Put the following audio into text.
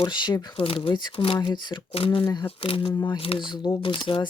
Порчі, кладовицьку магію, церковну негативну магію, злобу, заздрість.